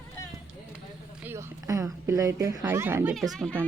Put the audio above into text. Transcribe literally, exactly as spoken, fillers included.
పిల్లలైతే hi hi అని చెప్పేసుకుంటాను.